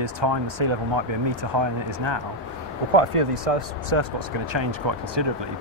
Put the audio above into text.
Years' time, the sea level might be a metre higher than it is now. Well, quite a few of these surf spots are going to change quite considerably.